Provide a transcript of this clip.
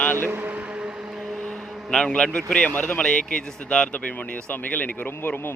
4. நான் உங்கள் அன்பிற்குரிய மருதமலை ஏகேஜி சித்தார்த்த பிமணிய சுவாமிகள். எனக்கு ரொம்ப ரொம்ப